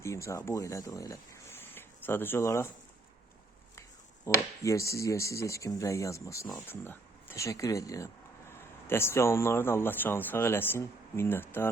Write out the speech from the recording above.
Deyim sənə, bu elədir, o elədir. Sadəcə olaraq o yersiz-yersiz heç kim rəy yazmasın altında. Təşəkkür edirəm. Dəstək olanların Allah canını sağ eləsin. Minnətdaram.